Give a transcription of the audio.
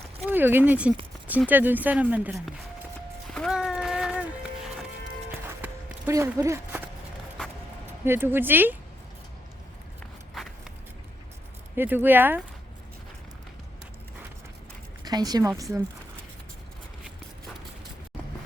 여기는 진짜 눈사람 만들었네. 와. 보리야, 보리야. 얘 누구지? 얘 누구야? 관심 없음.